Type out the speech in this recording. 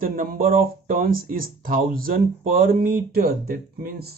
The number of turns is 1000 per meter, that means